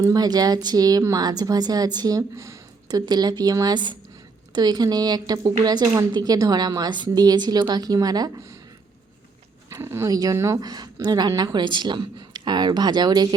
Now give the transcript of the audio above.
ভাজা আছে, মাছ ভাজা আছে, তো তেলাপিয়া মাছ। তো এখানে একটা পুকুর আছে, ওখান থেকে ধরা মাছ দিয়েছিল কাকিমারা, ওই জন্য রান্না করেছিলাম। আর ভাজাও রেখে।